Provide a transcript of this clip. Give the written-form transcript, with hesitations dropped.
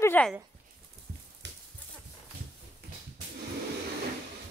Rijden.